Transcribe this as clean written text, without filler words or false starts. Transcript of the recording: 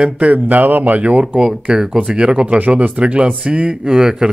Nada mayor que consiguiera contra Sean Strickland. Sí.